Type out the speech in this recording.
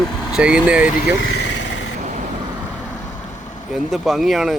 ചെയ്യുന്നതായിരിക്കും. എന്ത് ഭംഗിയാണ്.